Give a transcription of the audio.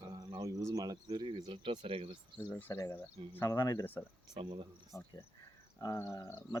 ನಾವು ಯೂಸ್ ಮಾಡತ್ತಿದ್ದೀವಿ ರೀ, result ಸರಿಯಾಗದ sir. Result ಸರಿಯಾಗದ. ಸಮಾಧಾನ ಇದ್ರಿ ಸರ್? ಸಮಾಧಾನ. ಓಕೆ. ಮತ್ತು.